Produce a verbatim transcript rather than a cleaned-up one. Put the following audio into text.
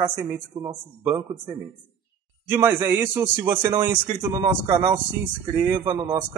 Sementes para o nosso banco de sementes. Demais é isso. Se você não é inscrito no nosso canal, se inscreva no nosso canal.